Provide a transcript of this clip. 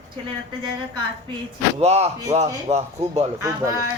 ছেলের একটা জায়গায় কাজ পেয়েছি। বাহ বাহ বাহ, খুব ভালো, খুব ভালো। আবার।